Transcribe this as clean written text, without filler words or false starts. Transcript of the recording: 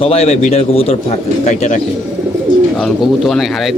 সবাই ভাই বিডার কবুতর ফাঁক কাইটা রাখে, কারণ কবুতর অনেক হারাই।